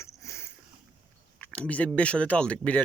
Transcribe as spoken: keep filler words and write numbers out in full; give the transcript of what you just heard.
Bize beş adet aldık. Birer.